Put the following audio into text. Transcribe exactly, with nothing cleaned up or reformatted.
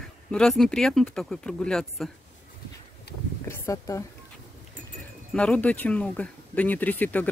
Ну, раз неприятно по такой прогуляться. Красота. Народу очень много. Да не тряси так.